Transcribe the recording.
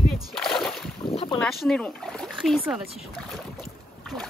越浅，它本来是那种黑色的，其实。